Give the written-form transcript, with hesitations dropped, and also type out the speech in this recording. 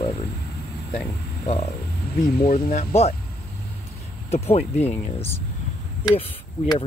Everything be more than that. But the point being is, if we ever